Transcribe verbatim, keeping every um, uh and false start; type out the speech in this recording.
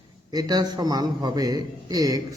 এটা সমান হবে এক্স।